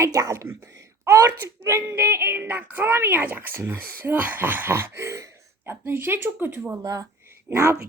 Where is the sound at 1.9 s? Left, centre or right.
Right.